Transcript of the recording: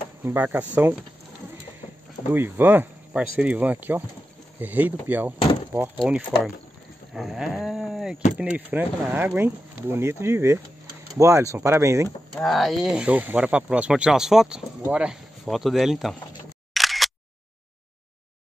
Embarcação do Ivan, parceiro Ivan aqui, ó. Rei do Piau. Ó, ó o uniforme. Ah, equipe Ney Franco na água, hein? Bonito de ver. Boa, Alisson, parabéns, hein? Aí. Show, bora pra próxima. Vamos tirar umas fotos? Bora. Foto dela, então.